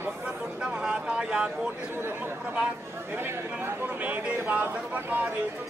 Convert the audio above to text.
ವಕ್ರತುಂಡ ಮಹಾಕಾಯ ಕೋಟಿ ಸೂರ್ಯಸಮಪ್ರಭಾ ನಿರ್ವಿಘ್ನಂ ಕುರು ಮೇ ದೇವಾ ಸರ್ವಕಾರ್ಯೇಷು.